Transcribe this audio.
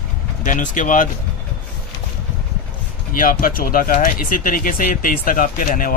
Then उसके बाद ये आपका 14 का है। इसी तरीके से ये 23 तक आपके रहने वाले।